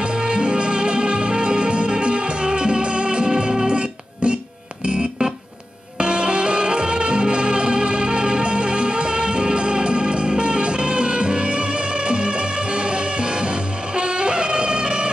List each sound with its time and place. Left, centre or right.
0.0 s music: right
3.6 s music: right
5.9 s music: right